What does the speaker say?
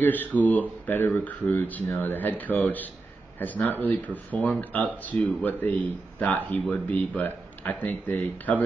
School, better recruits. You know, the head coach has not really performed up to what they thought he would be, but I think they cover.